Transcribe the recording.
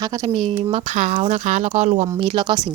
ก็จะมีมะพร้าวนะคะ แล้วก็รวมมิตรแล้วก็สิง